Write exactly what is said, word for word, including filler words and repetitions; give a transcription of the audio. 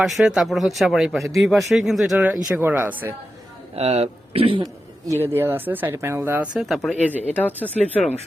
পাশে, তারপর হচ্ছে আবার এই পাশে, দুই পাশেই কিন্তু এটা ইসে করা আছে, আহ, ইয়ে দেওয়া আছে, সাইডে প্যানেল দেওয়া আছে। তারপরে এই যে এটা হচ্ছে স্লিভসের অংশ।